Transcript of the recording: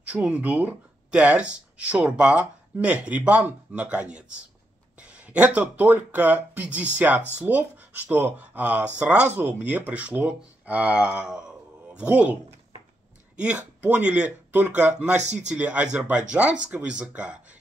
Чундур, терс, шорба, мехрибан, наконец. Это только 50 слов, что сразу мне пришло в голову. Их поняли только носители азербайджанского языка.